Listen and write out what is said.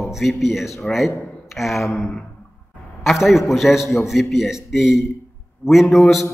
VPS, all right? After you've purchased your VPS, the Windows